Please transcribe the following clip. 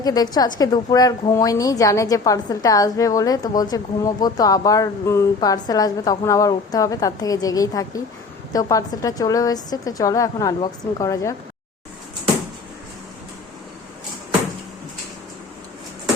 দেখছো আজকে দুপুরে আর ঘুমোয়নি, জানে যে পার্সেলটা আসবে বলে, তো বলছে ঘুমোবো তো আবার পার্সেল আসবে তখন আবার উঠতে হবে, তার থেকে জেগেই থাকি। তো পার্সেলটা চলেও এসছে, তো চলো এখন আনবক্সিং করা যাক।